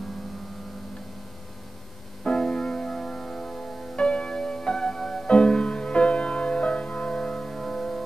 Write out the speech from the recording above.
(no speech)